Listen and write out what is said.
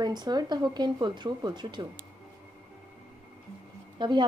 Insert the hook in, pull through, pull through 2. Now we have